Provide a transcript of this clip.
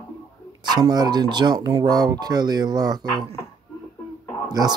Somebody done jumped on Robert Kelly and lock up. That's